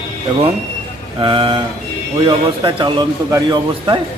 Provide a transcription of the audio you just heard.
এবং ওই অবস্থায়, চালন্ত গাড়ি অবস্থায়।